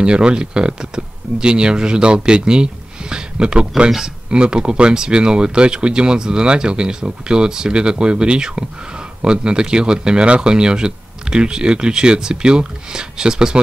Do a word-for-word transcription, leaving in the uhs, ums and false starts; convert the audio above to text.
Ролика. Этот день я уже ждал пять дней. Мы покупаем, мы покупаем себе новую тачку. Димон задонатил, конечно, купил вот себе такую бричку. Вот на таких вот номерах он мне уже ключ, ключи отцепил. Сейчас посмотрим.